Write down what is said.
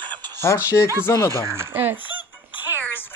Her şeye kızan adam mı? Evet. Cares.